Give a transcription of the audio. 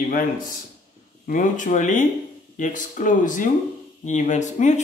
Events. Mutually exclusive events.